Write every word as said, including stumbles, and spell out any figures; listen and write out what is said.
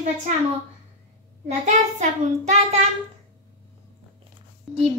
Facciamo la terza puntata di